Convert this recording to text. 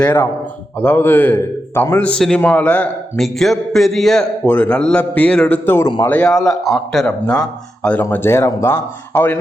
ஜெயராம், அதாவது தமிழ் சினிமாவில் மிகப்பெரிய ஒரு நல்ல பேர் எடுத்த ஒரு மலையாள ஆக்டர் அப்படின்னா அது நம்ம ஜெயராம் தான். அவர் என்ன